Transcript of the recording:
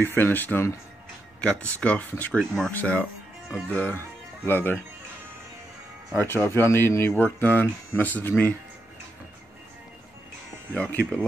We finished them. Got the scuff and scrape marks out of the leather. Alright, y'all, if y'all need any work done, message me. Y'all keep it.